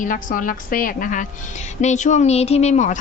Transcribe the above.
รักซ้อนรักแทรกนะคะ ในช่วงนี้ที่ไม่เหมาะ